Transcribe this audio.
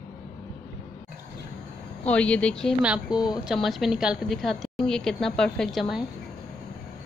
और ये देखिए, मैं आपको चम्मच में निकाल कर दिखाती हूँ ये कितना परफेक्ट जमा है।